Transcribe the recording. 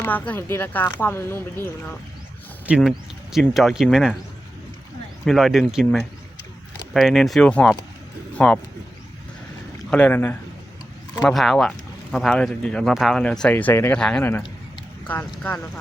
มาก็เห็นตีลังกาคว่ำไปนู่นไปนี่หมดแล้ว กินมันกินจอยกินไหมน่ะ มีรอยดึงกินไหม ไปเน้นฟิลหอบ เขาเรียกอะไรนะ มะพร้าวอ่ะมะพร้าวมะพร้าวอะไรใส่ในกระถางให้หน่อยนะ การมะพร้าว